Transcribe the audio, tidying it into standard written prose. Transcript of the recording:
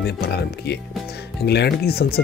प्रारंभ किए। इंग्लैंड की संसद।